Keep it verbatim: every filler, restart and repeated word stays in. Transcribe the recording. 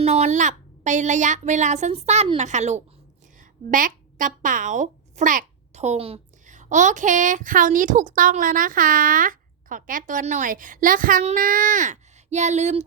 นอนหลับไประยะเวลาสั้นๆนะคะลูก Bag กระเป๋า flag ธง โอเค คราวนี้ถูกต้องแล้วนะคะ ขอแก้ตัวหน่อย แล้วครั้งหน้า อย่าลืม